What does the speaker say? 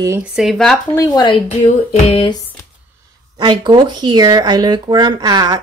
Savopoly, what I do is I go here, I look where I'm at.